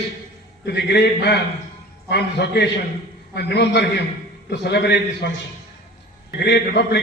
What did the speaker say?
To the great man on this occasion and remember him to celebrate this function. The great Republic.